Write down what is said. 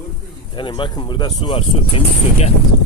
Gelin bakın burada su var, su temiz su gel.